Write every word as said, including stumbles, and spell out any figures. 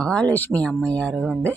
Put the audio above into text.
மகாலட்சுமி அம்மையார் வந்து.